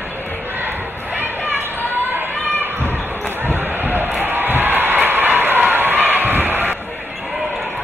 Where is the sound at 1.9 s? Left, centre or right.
Right.